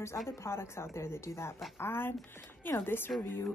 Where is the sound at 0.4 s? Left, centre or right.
Left.